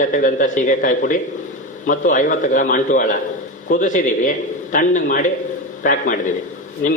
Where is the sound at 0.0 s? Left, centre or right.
Left.